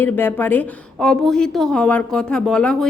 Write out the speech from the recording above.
ব্যাপারে অবহিত হওয়ার কথা বলা হয়েছে।